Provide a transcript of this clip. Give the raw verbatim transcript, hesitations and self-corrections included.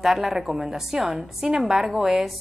La recomendación, sin embargo, es